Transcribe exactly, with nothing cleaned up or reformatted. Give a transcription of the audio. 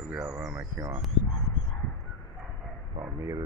Tô gravando aqui uma palmeira.